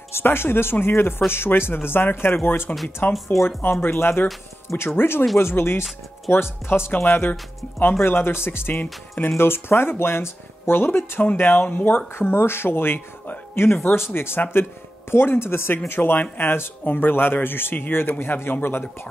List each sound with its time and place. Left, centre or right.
0.1 s speech: left
3.0 s speech: left
3.8 s speech: left